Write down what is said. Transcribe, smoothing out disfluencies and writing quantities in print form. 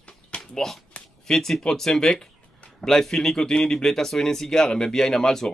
Boah, 40% weg, bleibt viel Nikotin in die Blätter so in den Zigarren. Wenn wir einmal so.